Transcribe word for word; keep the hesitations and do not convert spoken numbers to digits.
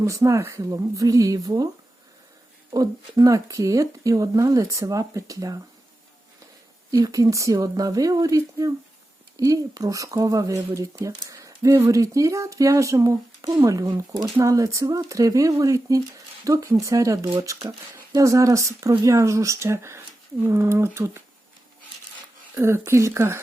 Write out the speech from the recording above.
З нахилом вліво, накид і одна лицева петля. І в кінці одна виворітня і пружкова виворітня. Виворітній ряд в'яжемо по малюнку. Одна лицева, три виворітні до кінця рядочка. Я зараз пров'яжу ще тут кілька.